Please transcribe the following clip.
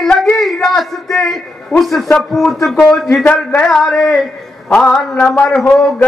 लगी रास्ते उस सपूत को जिधर गया रे, आन अमर हो।